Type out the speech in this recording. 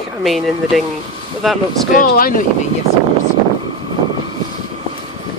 I mean, in the dinghy. But that looks good. Oh, I know what you mean. Yes, of course.